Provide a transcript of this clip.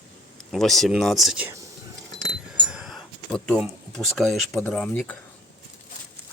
18. Потом опускаешь подрамник.